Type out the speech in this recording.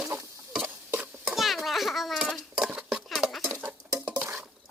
ย่างแล้วเอามา หั่นนะคะ